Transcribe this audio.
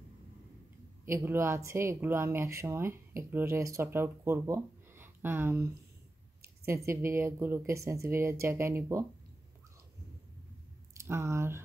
এগুলো আছে, এগুলো আমি একসময় এগুলোরে সর্ট আউট করব। সেন্সিভেরিয়াগুলোকে সেন্সিভেরিয়ার জায়গায় নিব। আর